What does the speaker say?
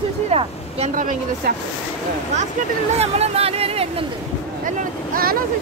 സുശീല, കാനറ ബാങ്കിലെ സ്റ്റാഫ്. മാസ്കറ്റിലുള്ള നമ്മൾ നാലുപേര് വരുന്നുണ്ട്. എന്നോട് ഹലോ.